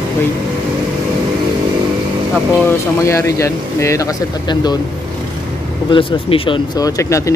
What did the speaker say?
Okay. Tapos ang mangyari dyan, may nakaset up yan doon. Pupunta sa transmission. So check natin.